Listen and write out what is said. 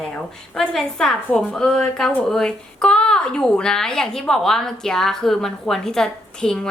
ไม่ว่าจะเป็นสระผมเอยเกาหัวเอยก็อยู่นะ อย่างที่บอกว่าเมื่อกี้คือมันควรที่จะทิ้ง